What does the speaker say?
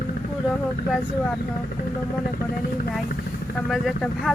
বুড়ো হোক বা জোয়ান হোক, কোনো মনে করেনই নাই। আমার যে একটা ভালো।